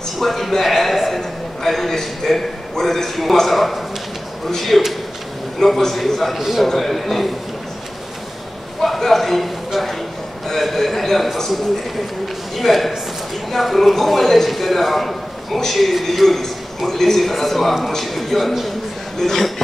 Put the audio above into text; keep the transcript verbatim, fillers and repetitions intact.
سوى إلماعات قليلة جدا وردت في مصر ونمشيو نقص صاحب عليه وباقي باقي أعلام التصوف. لماذا؟ لأن المنظومة التي بناها موشي ليونيس مؤلف سفر الزهار، موشي ليون الذي.